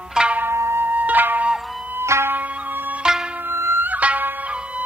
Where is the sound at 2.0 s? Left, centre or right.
Right.